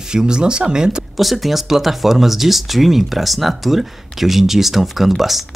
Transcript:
Filmes lançamento, você tem as plataformas de streaming para assinatura, que hoje em dia estão ficando bastante